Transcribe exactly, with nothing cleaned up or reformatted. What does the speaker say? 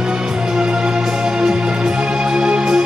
(no speech)